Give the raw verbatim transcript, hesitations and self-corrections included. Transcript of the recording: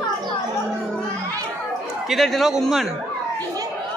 किधर चलो घूमन?